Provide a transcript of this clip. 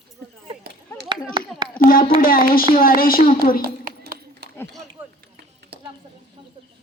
यापुढे आहे शिवारे शिवपुरी.